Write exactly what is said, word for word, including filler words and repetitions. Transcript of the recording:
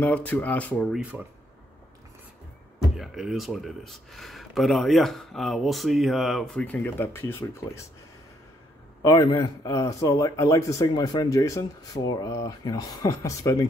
Enough to ask for a refund. Yeah, it is what it is. But uh, yeah, uh, we'll see uh, if we can get that piece replaced. All right, man. Uh, so like, I'd like to thank my friend Jason for uh, you know spending.